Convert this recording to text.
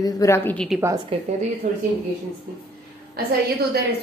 फिर आप ETT पास करते हैं। तो ये थोड़ी सी इंडिकेशन थी। अच्छा, ये तो होता है।